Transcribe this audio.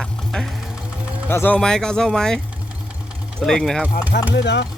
ก็โซ่ไหมก็โซ่ไหม สลิงนะครับ ทันเลยเนาะ